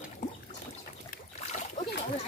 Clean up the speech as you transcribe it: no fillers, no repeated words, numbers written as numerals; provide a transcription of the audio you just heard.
Ủa chứ lại.